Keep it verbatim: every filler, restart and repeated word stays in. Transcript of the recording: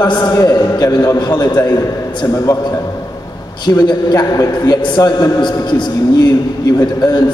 Last year, going on holiday to Morocco, queuing at Gatwick, the excitement was because you knew you had earned.